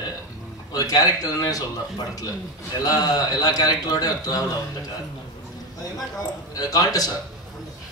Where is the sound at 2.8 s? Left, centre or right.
Left.